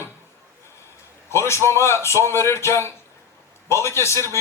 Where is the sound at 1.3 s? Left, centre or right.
Left.